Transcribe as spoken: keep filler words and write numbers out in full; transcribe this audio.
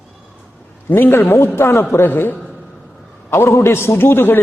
நீங்கள் மௌத்தான பிறகு அவர்களுடைய சுஜூதுகளில்.